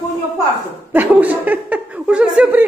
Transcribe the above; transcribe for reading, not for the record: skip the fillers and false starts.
У нее фартук. Уже все.